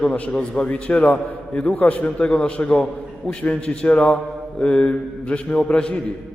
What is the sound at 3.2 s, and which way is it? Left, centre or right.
Speech, left.